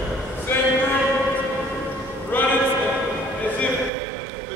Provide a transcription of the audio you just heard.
Same group, running as if.